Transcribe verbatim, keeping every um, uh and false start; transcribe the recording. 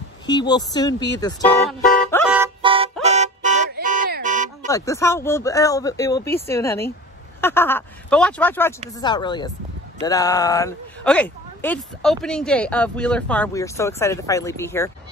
He will soon be this tall. Ah! They're in there. Look, this is how it will, it will be soon, honey. But watch, watch, watch. This is how it really is. Ta-da! Okay, it's opening day of Wheeler Farm. We are so excited to finally be here.